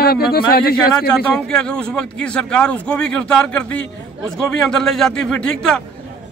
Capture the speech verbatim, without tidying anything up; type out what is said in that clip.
मैं ये कहना चाहता हूँ कि अगर उस वक्त की सरकार उसको भी गिरफ्तार करती, उसको भी अंदर ले जाती, फिर ठीक था।